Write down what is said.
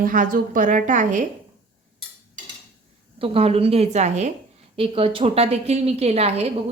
हा जो पराठा आहे तो घालून घ्यायचा आहे. एक छोटा देखील मी केला आहे, बघू.